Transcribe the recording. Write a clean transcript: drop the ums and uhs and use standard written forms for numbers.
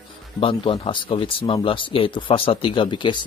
Bantuan Khas COVID-19 iaitu Fasa 3 BKC.